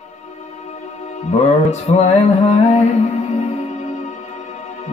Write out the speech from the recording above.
Birds flying high.